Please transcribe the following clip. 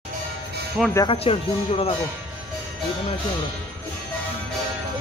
তোমার দেখাচ্ছি আর নিচেটা দেখো, এখানে আছি আমরা।